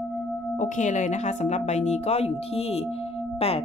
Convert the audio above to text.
โอเคเลยนะคะสำหรับใบนี้ก็อยู่ที่